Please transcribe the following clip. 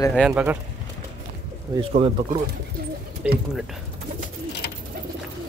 अयान पकड़, तो इसको मैं पकड़ूँ एक मिनट।